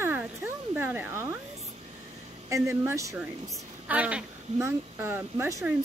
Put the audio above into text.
Tell them about it, Oz. And then mushrooms. Mushrooms.